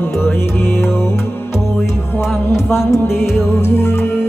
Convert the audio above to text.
Người yêu ôi hoang vắng điều.